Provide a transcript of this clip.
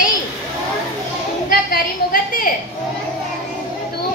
துங்க கரிமுகத்து.